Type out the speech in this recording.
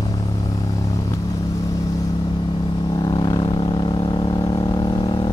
(no speech)